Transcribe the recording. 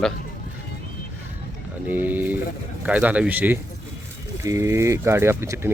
आणि काय झाला विषय की गाडी आपली चिठ्ठी.